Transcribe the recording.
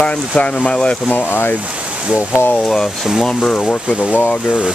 Time to time in my life, I will haul some lumber or work with a logger or